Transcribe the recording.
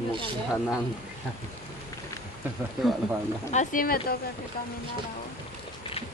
Ganando. Así me toca que caminar ahora.